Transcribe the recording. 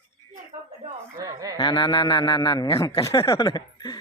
นั่นๆๆๆ งำกันแล้วนะ